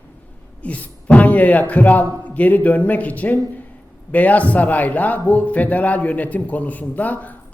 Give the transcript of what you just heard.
İspanya'ya kral geri dönmek için Beyaz Saray'la bu federal yönetim konusunda